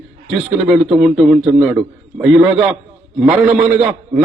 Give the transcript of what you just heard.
తీసుకుని వెళుతూ ఉంటూ ఉంటున్నాడు. ఈలోగా మరణమనగా.